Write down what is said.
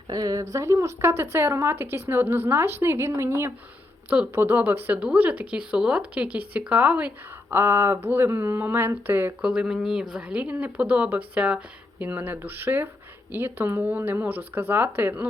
Взагалі, можу сказати, цей аромат якийсь неоднозначний, він мені тут подобався дуже, такий солодкий, якийсь цікавий. А були моменти, коли мені взагалі він не подобався, він мене душив, і тому не можу сказати. Ну,